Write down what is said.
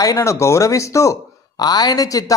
ఆయనను గౌరవిస్తూ ఆయన.